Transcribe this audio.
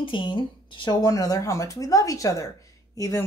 To show one another how much we love each other, even